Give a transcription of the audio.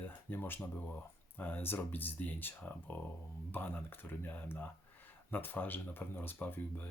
Nie można było zrobić zdjęcia, bo banan, który miałem na twarzy, na pewno rozbawiłby.